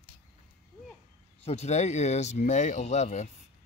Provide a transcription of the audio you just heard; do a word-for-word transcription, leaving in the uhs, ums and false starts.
So today is May eleventh.